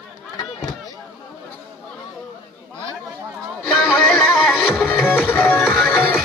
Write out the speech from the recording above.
(no speech)